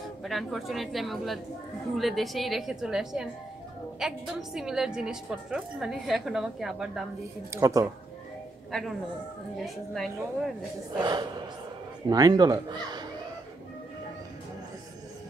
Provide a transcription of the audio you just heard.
But unfortunately আমি ওগুলো ভুলে দেশেই রেখে চলে আসি। And একদম সিমিলার জিনিসপত্র, মানে এখন আমাকে আবার দাম দিয়ে কিনতে। কত? I don't know. This is $9 and this is $7. $9?